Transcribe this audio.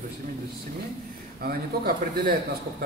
До 77, она не только определяет, насколько